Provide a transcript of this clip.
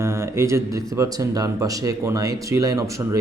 এই যে দেখতে পাচ্ছেন ডান পাশে কোনায় 3 লাইন অপশন।